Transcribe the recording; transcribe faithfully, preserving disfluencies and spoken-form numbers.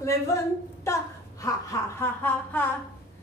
Levanta, ha, ha, ha, ha, ha.